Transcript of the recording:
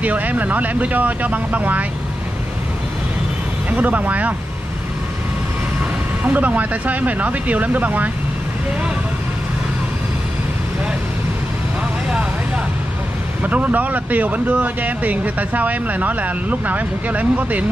Triệu em là nói là em đưa cho bà ngoại. Em có đưa bà ngoại không? Không đưa bà ngoại, tại sao em phải nói với Triều là em đưa bà ngoại? Mà trong lúc đó là Triều vẫn đưa cho em tiền thì tại sao em lại nói là lúc nào em cũng kêu là em không có tiền?